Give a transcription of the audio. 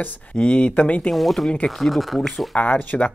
E também tem um outro link aqui do curso A Arte da